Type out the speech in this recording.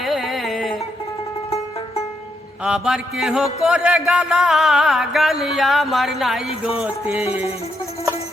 আবার কেহ করে গালা গালি আমার নাই গতি।